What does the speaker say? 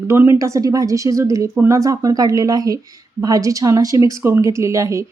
2 मिनिटासाठी भाजी शिजू दिली. पुन्हा झाकण काढलेलं आहे. भाजी छान अशी मिक्स करून घेतलेली आहे.